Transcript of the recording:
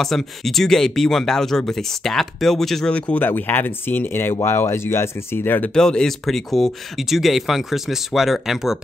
Awesome. You do get a B1 Battle Droid with a STAP build, which is really cool that we haven't seen in a while, as you guys can see there. The build is pretty cool. You do get a fun Christmas sweater, Emperor.